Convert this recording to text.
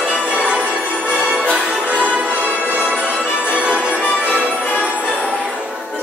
(no speech)